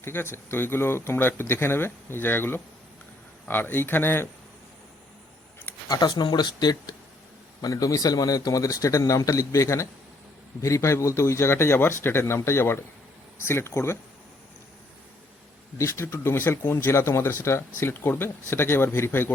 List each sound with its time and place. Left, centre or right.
0.0 s speech: left
5.9 s speech: left
7.6 s a man's voice: left
15.8 s speech: left